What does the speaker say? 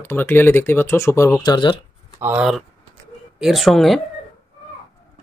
তোমরা ক্লিয়ারলি দেখতেই পাচ্ছ সুপারভুক চার্জার। আর এর সঙ্গে